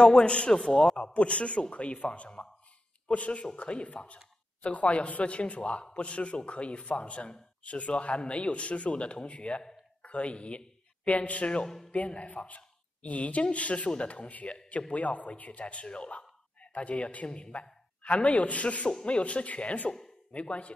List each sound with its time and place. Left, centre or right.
0.0 s a man's voice: left
1.1 s a man's voice: left
11.6 s a man's voice: centre
11.9 s a woman's voice: left